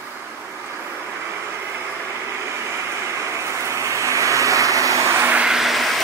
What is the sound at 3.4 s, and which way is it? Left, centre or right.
Vehicle, right.